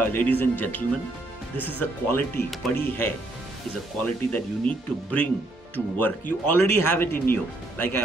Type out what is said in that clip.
Ladies and gentlemen, this is a quality, Padi Hai is a quality that you need to bring to work. You already have it in you. Like I